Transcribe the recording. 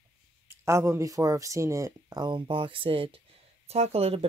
album before I've seen it. I'll unbox it, talk a little bit.